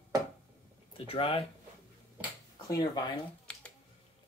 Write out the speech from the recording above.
To dry, cleaner vinyl.